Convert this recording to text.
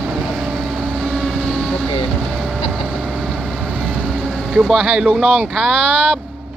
โอเค คือบ่ให้ลูกน้องครับ